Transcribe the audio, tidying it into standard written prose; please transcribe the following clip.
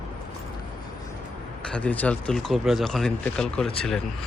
খাদিজাতুল cobra যখন ইন্তেকাল করেছিলেন,